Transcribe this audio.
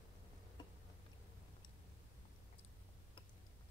(no speech)